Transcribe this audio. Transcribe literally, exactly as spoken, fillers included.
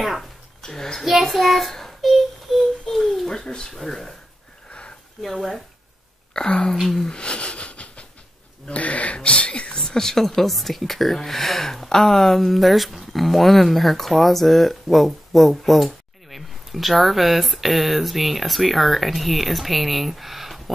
Out. Yes, yes. Where's her sweater at? Nowhere. Um, Nowhere. She's such a little stinker. Um, there's one in her closet. Whoa, whoa, whoa. Anyway, Jarvis is being a sweetheart and he is painting.